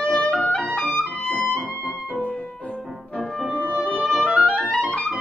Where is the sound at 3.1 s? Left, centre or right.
Centre.